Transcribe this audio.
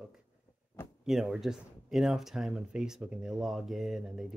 Or just enough time on Facebook, and they log in and they do.